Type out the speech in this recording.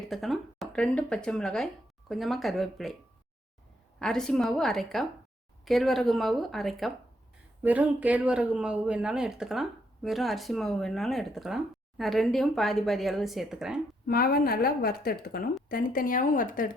எடுத்துக்கணும். 2 பச்சை மிளகாய், கொஞ்சமாக கருவேப்பிலை, அரிசி மாவு அரை கப், கேழ்வரகு மாவு அரை கப். வெறும் கேழ்வரகு மாவு வேணாலும் எடுத்துக்கலாம், வெறும் அரிசி மாவு வேணாலும் எடுத்துக்கலாம். நான் ரெண்டையும் பாதி பாதி அளவு சேர்த்துக்கிறேன். மாவை நல்லா வறுத்து எடுத்துக்கணும். தனித்தனியாகவும் வறுத்து.